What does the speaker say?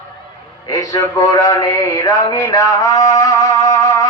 এসো কোরআনে রাঙিনা।